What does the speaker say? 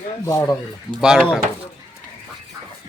12টা। 12টা গরু।